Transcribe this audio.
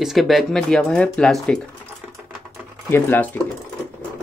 इसके बैक में दिया हुआ है प्लास्टिक, ये प्लास्टिक है।